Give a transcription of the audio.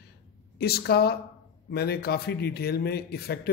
इसका मैंने काफ़ी डिटेल में इफेक्टिव।